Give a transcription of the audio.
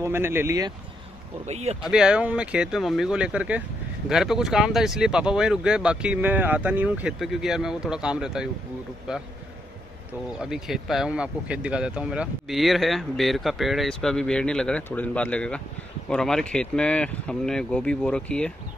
वो मैंने ले ली है। और भाई अभी आया हूँ मैं खेत पे मम्मी को लेकर के, घर पे कुछ काम था इसलिए पापा वहीं रुक गए, बाकी मैं आता नहीं हूँ खेत पे क्योंकि यार मैं वो थोड़ा काम रहता है यूट्यूब का। तो अभी खेत पे आया हूँ, मैं आपको खेत दिखा देता हूँ। मेरा बेर है, बेर का पेड़ है, इस पर अभी बेर नहीं लग रहा है, थोड़े दिन बाद लगेगा। और हमारे खेत में हमने गोभी बो रखी है।